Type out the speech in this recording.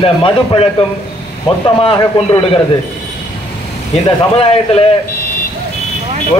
இந்த மது பழக்கம் மொத்தமாக கொன்று விடுகிறது. இந்த சமுதாயத்தில்.